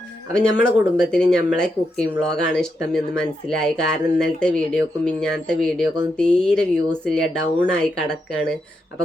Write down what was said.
അപ്പം നമ്മളെ കുടുംബത്തിന് നമ്മളെ കുക്കിംഗ് വ്ളോഗാണ് ഇഷ്ടം എന്ന് മനസ്സിലായി. കാരണം ഇന്നലത്തെ വീഡിയോക്കും മിഞ്ഞാന്നത്തെ വീഡിയോക്കും തീരെ വ്യൂസ് ഇല്ല, ഡൗൺ ആയി കിടക്കുകയാണ്. അപ്പം.